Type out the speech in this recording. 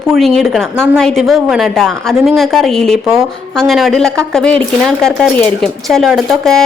പുഴുങ്ങിയെടുക്കണം. നന്നായിട്ട് വെവണം കേട്ടാ. അത് നിങ്ങൾക്കറിയില്ലേ, ഇപ്പോൾ അങ്ങനെയുള്ള കക്ക മേടിക്കുന്ന ആൾക്കാർക്ക് അറിയായിരിക്കും. ചിലയിടത്തൊക്കെ